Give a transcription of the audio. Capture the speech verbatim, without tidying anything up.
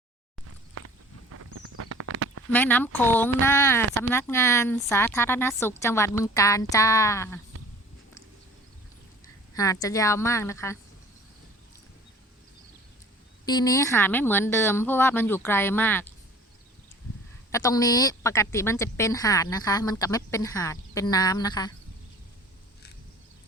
แม่น้ำโขงหน้าสำนักงานสาธารณสุขจังหวัดบึงกาฬจ้า หาดจะยาวมากนะคะ ปีนี้หาดไม่เหมือนเดิมเพราะว่ามันอยู่ไกลมาก และตรงนี้ปกติมันจะเป็นหาดนะคะ มันกลับไม่เป็นหาดเป็นน้ำนะคะ